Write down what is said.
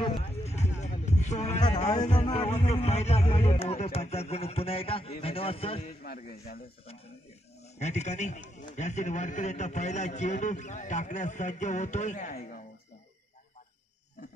16 धावा पंचांकडून पुन्हा एकदा धन्यवाद सर. या ठिकाणी यासीन वाडकर यांचा पहिला चेंडू टाकण्यास सज्ज होतोय.